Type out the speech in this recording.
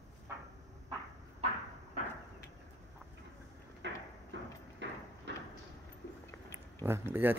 Vâng, bây giờ.